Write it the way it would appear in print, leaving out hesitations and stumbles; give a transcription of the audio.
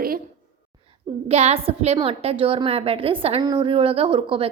Gas flame ಒಟ್ಟ ಜೋರು ಮಾಡಬೇಡ್ರಿ, ಸಣ್ಣ ಉರಿ ಒಳಗೆ ಹುರ್ಕೋಬೇಕು.